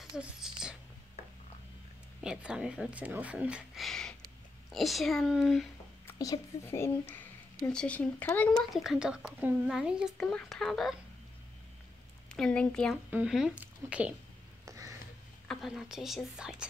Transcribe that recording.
Es ist. Jetzt haben wir 15:05 Uhr. Ich hätte es eben natürlich gerade gemacht. Ihr könnt auch gucken, wann ich es gemacht habe. Dann denkt ihr, okay. Aber natürlich ist es heute.